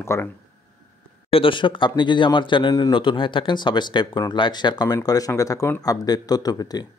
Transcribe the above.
করেন। প্রিয় দর্শক, আপনি যদি আমার চ্যানেলে নতুন হয়ে থাকেন সাবস্ক্রাইব করুন, like, share, comment করে সঙ্গে থাকুন আপডেট তথ্য পেতে।